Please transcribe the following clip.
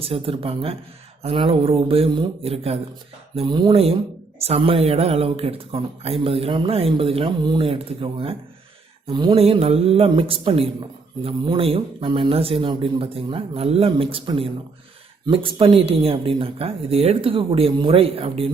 சேர்த்துருப்பாங்க. அதனால் ஒரு உபயோகமும் இருக்காது. இந்த மூணையும் சம எடை அளவுக்கு எடுத்துக்கணும். 50 கிராம்னா 50 கிராம் மூணு எடுத்துக்கோங்க. இந்த மூணையும் நல்லா மிக்ஸ் பண்ணிடணும். இந்த மூணையும் நம்ம என்ன செய்யணும் அப்படின்னு பார்த்தீங்கன்னா நல்லா மிக்ஸ் பண்ணிடணும். மிக்ஸ் பண்ணிட்டீங்க அப்படின்னாக்கா இது எடுத்துக்கக்கூடிய முறை அப்படின்னு.